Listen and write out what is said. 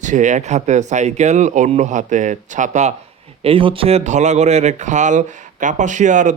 এক হাতে সাইকেল, অন্য হাতে ছাতা। এই হচ্ছে ধলাগড়ের খাল, কাপাসিয়ার।